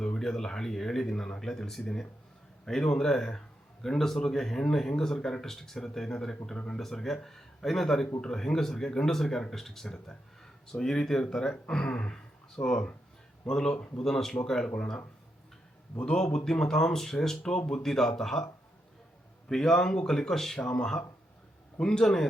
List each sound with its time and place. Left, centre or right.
0.0 s speech: centre
14.0 s speech: centre
14.8 s speech: left
19.5 s speech: centre
20.6 s speech: left